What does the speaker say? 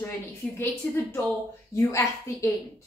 Journey. If you get to the door, you at the end.